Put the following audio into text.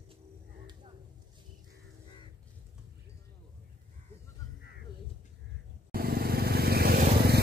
(no speech)